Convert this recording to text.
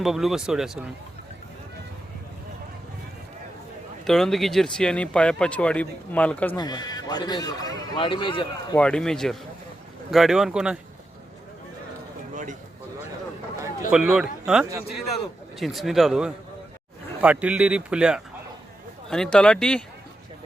बबलू बसतोडे असेल मग. तळंदगी जर्सी आणि पायापाची वाडी. मालकाच नाव काय? वाडी मेजर. वाडी मेजर. गाडीवान कोण आहे? पल्लोड. हां, चिंचणी दादो होय. पाटील डेरी फुल्या आणि तलाटी.